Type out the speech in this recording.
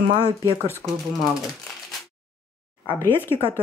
Снимаю пекарскую бумагу. Обрезки, которые